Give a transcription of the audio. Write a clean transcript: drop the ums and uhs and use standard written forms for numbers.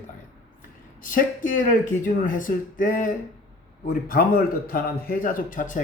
새끼를 기준으로 했을 때 우리 밤을 뜻하는 해자축 자체.